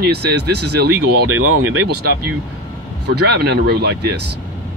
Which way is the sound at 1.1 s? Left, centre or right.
Right.